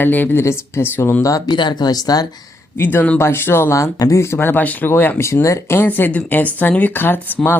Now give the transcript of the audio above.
İlerleyebiliriz PES yolunda. Bir de arkadaşlar, videonun başlığı olan, yani büyük ihtimalle başlığı o yapmışımdır. En sevdiğim efsanevi kart.